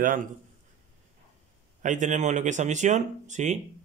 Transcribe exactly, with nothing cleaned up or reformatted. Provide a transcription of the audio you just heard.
Dando. Ahí tenemos lo que es admisión, ¿sí?